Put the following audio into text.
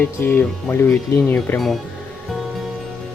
Які малюють лінію пряму.